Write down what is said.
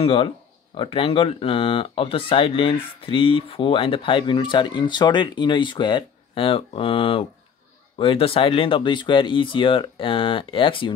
A triangle of the side lengths 3, 4 and the 5 units are inserted in a square where the side length of the square is here x.